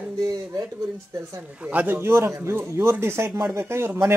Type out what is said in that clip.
Rate గురించి తెలుసా మీకు? ಅದು ಇವ್ರು ಡಿಸೈಡ್ ಮಾಡ್ಬೇಕಾ, ಇವ್ರ ಮನೆ.